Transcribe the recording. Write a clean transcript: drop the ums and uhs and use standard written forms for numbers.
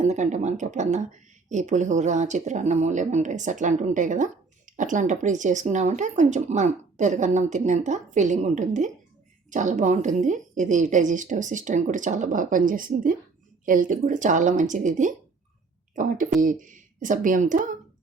ఎందుకంటే మనకి ఎప్పుడన్నా ఈ పులిహోర, చిత్రాన్నము, లెమన్ రైస్ అట్లాంటివి ఉంటాయి కదా, అట్లాంటప్పుడు ఇది చేసుకున్నామంటే కొంచెం మనం పెరుగన్నం తిన్నంత ఫీలింగ్ ఉంటుంది. చాలా బాగుంటుంది. ఇది డైజెస్టివ్ సిస్టమ్ కూడా చాలా బాగా పనిచేస్తుంది. హెల్త్కి కూడా చాలా మంచిది ఇది. కాబట్టి ఈ సబ్బియ్యంతో.